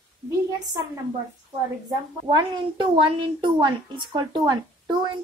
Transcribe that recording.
We get some numbers. For example, 1 into 1 into 1 is equal to 1. 2 into